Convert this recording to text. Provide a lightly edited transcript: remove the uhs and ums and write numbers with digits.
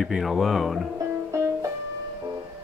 Alone.